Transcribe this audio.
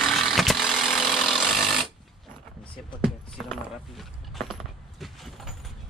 Decía para que se más rápido.